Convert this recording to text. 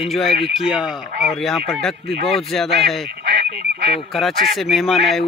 Enjoy भी किया और यहाँ पर डक भी बहुत ज़्यादा है। तो कराची से मेहमान आए।